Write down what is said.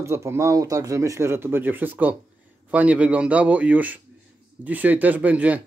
Bardzo pomału, także myślę, że to będzie wszystko fajnie wyglądało i już dzisiaj też będzie.